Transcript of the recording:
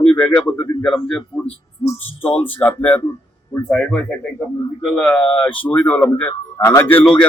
आमी वेगळ्या पद्दतीन केला, म्हणजे फूड स्टॉल्स घातले हातून, पूण side by side तांकां म्युजिकल शोय दवरला. म्हणजे हांगा जे लोक.